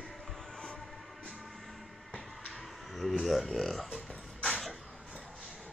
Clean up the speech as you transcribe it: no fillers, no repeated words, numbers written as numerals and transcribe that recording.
What we got there?